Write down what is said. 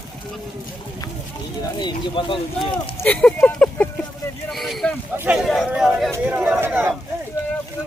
எங்க பார்த்தாலும்.